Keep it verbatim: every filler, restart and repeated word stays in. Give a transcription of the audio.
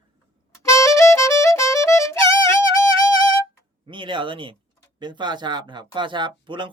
มีแล้วตัวนี้เป็นฟา sharp นะครับ ฟา sharp ผู้ลัง